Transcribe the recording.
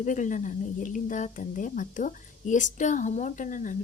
ಒಡವೆಗಳನ್ನ ನಾನು ಎಲ್ಲಿಂದ ತಂದೆ ಮತ್ತು ಎಷ್ಟು ಅಮೌಂಟನ್ನು ನಾನು.